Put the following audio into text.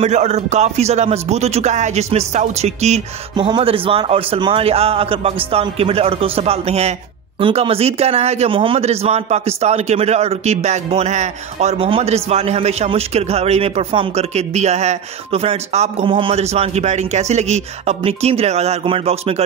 Middle order काफ़ी ज़्यादा मजबूत हो चुका है, जिसमें सऊद शकील, मोहम्मद रिजवान और सलमान अली आकर पाकिस्तान के मिडिल ऑर्डर को संभालते हैं। उनका मजीद कहना है कि मोहम्मद रिजवान पाकिस्तान के मिडिल ऑर्डर की बैकबोन है और मोहम्मद रिजवान ने हमेशा मुश्किल घड़ी में परफॉर्म करके दिया है। तो फ्रेंड्स, आपको मोहम्मद रिजवान की बैटिंग कैसी लगी, अपनी कीमती राय कमेंट बॉक्स में कर।